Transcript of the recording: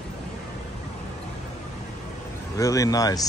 Really nice.